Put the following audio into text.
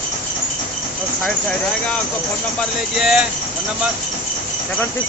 और side side आएगा, उसको फोन नंबर लीजिए, फोन नंबर 76।